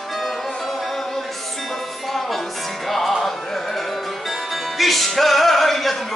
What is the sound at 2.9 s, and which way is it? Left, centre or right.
Music, centre.